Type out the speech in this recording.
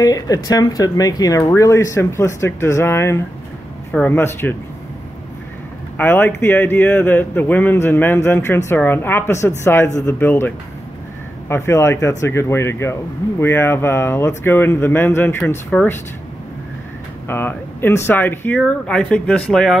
Attempt at making a really simplistic design for a masjid. I like the idea that the women's and men's entrance are on opposite sides of the building. I feel like that's a good way to go. We have, let's go into the men's entrance first. Inside here, I think this layout